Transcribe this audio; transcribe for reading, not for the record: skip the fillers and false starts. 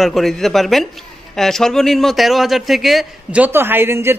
করে দিতে পারবেন। সর্বনিম্ন 13,000 থেকে যত হাই রেঞ্জের।